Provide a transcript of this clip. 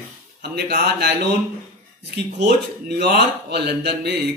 हमने कहा नायलॉन, इसकी खोज न्यूयॉर्क और लंदन में एक